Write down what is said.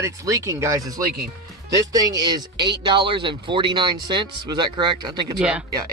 It's leaking, guys. It's leaking. This thing is $8.49. Was that correct? I think it's right. Yeah,